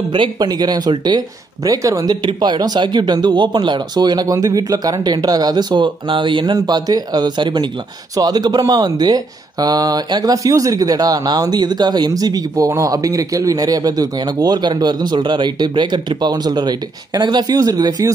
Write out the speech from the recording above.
Break பண்ணிக்கிறேன்னு சொல்லிட்டு breaker வந்து ட்ரிப் ஆகிடும், சர்க்கியூட் வந்து ஓப்பனில் ஆகிடும். ஸோ எனக்கு வந்து வீட்டில் கரண்ட் என்டர் ஆகாது. ஸோ நான் அதை என்னன்னு பார்த்து அதை சரி பண்ணிக்கலாம். ஸோ அதுக்கப்புறமா வந்து எனக்கு தான் ஃபியூஸ் இருக்குதேடா, நான் வந்து எதுக்காக எம்சிபிக்கு போகணும் அப்படிங்கிற கேள்வி நிறைய பேருக்கு இருக்கும். எனக்கு ஓவர் கரண்ட் வருதுன்னு சொல்கிற right, breaker trip ஆகும்னு சொல்கிற ரைட்டு, எனக்கு தான் ஃபியூஸ் இருக்குது. ஃபியூஸ்.